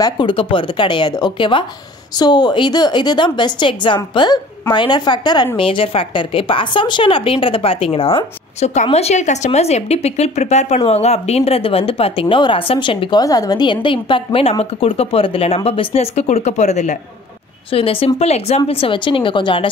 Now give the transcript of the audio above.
கொடுக்க போகிறது கிடையாது, ஓகேவா? ஸோ இதுதான் best example minor factor and major ஃபேக்டருக்கு. இப்போ அசம்ஷன் அப்படின்றத பார்த்தீங்கன்னா, so commercial customers எப்படி பிக்கிள் ப்ரிப்பேர் பண்ணுவாங்க அப்படின்றது வந்து பார்த்தீங்கன்னா ஒரு அசம்ஷன். Because அது வந்து எந்த இம்பாக்ட்டுமே நமக்கு கொடுக்க போகிறதில்ல, நம்ம பிஸ்னஸ்க்கு கொடுக்க போகிறதில்ல. ஸோ இந்த சிம்பிள் எக்ஸாம்பிள்ஸை வச்சு நீங்கள் கொஞ்சம்.